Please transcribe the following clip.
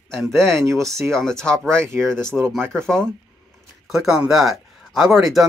And then you will see on the top right here, this little microphone. Click on that. I've already done